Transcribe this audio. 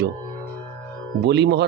বলি।